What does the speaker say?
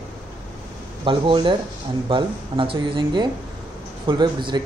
Bulb holder and bulb, and also using a full wave bridge.